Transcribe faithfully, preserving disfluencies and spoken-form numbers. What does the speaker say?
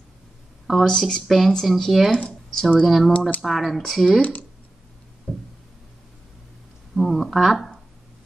All six bands in here. So we're gonna move the bottom two. Move up.